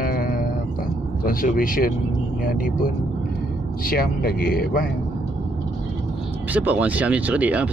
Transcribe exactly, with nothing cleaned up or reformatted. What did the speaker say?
Apa conservation yang ni pun Siam lagi advance. Sebab orang Siam ni cerdik ah.